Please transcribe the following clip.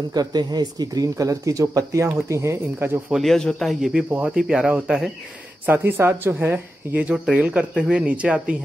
करते हैं। इसकी ग्रीन कलर की जो पत्तियां होती हैं, इनका जो फोलिएज होता है ये भी बहुत ही प्यारा होता है। साथ ही साथ जो है ये जो ट्रेल करते हुए नीचे आती हैं।